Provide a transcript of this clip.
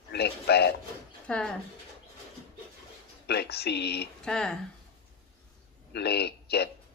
เลข 8 ค่ะ เลข 4 ค่ะ เลข 7